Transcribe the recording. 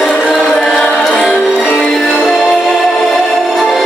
Look around and view it.